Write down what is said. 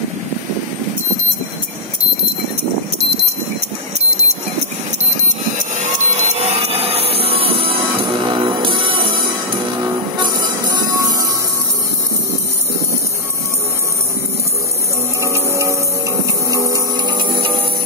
(no speech)